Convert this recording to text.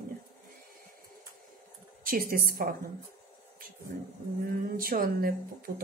Чистий сфагнум. Нічого не попутав.